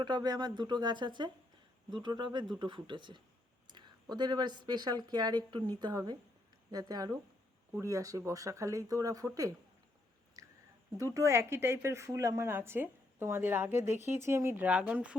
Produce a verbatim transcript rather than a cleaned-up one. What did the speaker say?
টবে আমার দুটো গাছ আছে, দুটো টবে দুটো ফুটেছে। ওদের এবার স্পেশাল কেয়ার একটু নিতে হবে, যাতে আরও কুড়ি আসে। বর্ষাকালেই তো ওরা ফোটে। দুটো একই টাইপের ফুল আমার আছে, তোমাদের আগে দেখিয়েছি আমি ড্রাগন ফুল।